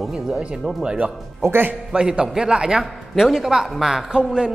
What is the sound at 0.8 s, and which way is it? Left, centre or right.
A man's voice, right.